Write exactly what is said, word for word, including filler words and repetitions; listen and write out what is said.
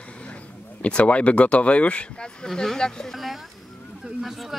I co, łajby gotowe już? Mhm.